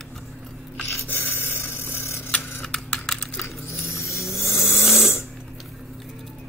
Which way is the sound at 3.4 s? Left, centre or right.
Left.